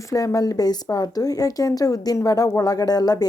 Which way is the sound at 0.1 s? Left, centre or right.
Left.